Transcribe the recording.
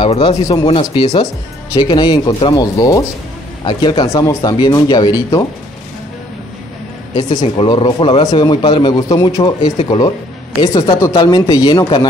La verdad sí son buenas piezas. Chequen, ahí encontramos dos. Aquí alcanzamos también un llaverito. Este es en color rojo. La verdad se ve muy padre. Me gustó mucho este color. Esto está totalmente lleno, carnal.